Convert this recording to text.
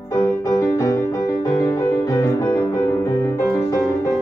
(no speech)